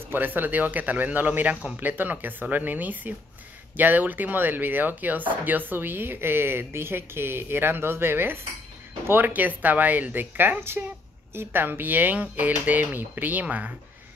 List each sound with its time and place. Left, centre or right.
0.0 s speech: right